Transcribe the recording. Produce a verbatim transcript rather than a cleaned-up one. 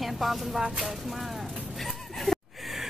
Tampons and vodka, come on.